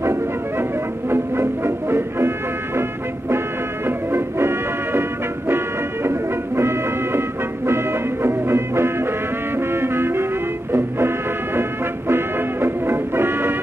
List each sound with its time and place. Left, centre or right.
0.0 s music: right
6.0 s music: right